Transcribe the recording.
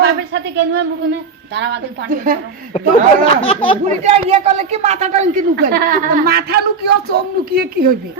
বাপের সাথে কেন হয় মুখে দাঁড়াও আগে কন্ট্রোল করো। বুড়িটা ইয়ে করলে কি মাথাটা ইনকি লুকায়, মাথা লুকিয়ে চোখ লুকিয়ে কি হইবে?